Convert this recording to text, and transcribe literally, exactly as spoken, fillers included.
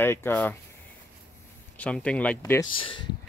Like uh, something like this.